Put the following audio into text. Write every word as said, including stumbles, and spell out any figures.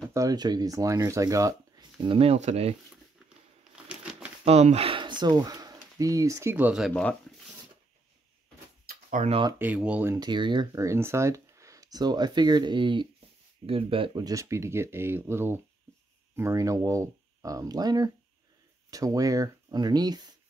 I thought I'd show you these liners I got in the mail today. Um, so the ski gloves I bought are not a wool interior or inside, so I figured a good bet would just be to get a little merino wool um, liner to wear underneath.